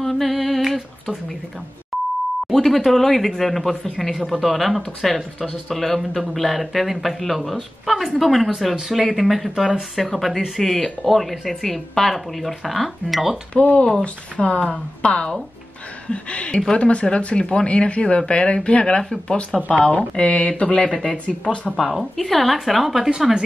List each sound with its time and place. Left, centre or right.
0.0 s a sound: centre
0.6 s humming: centre
1.9 s beep: centre
2.4 s speech: centre
13.5 s speech: left
14.4 s speech: centre
14.7 s speech: left
19.5 s speech: centre
19.9 s speech: left
21.7 s speech: centre